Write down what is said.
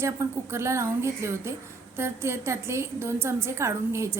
जे आपण कुकरला लावून घेतले होते तर ते त्यातले 2 चमचे काढून घ्यायचे.